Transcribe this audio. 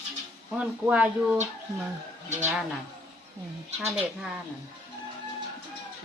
หมื่นกว่าอยู่ มา เหลือน่ะ ค่าเลขค่าน่ะ